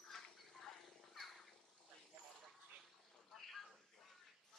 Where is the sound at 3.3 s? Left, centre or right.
Centre.